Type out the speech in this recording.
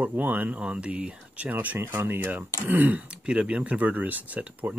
Port 1 on the channel change on the PWM converter is set to port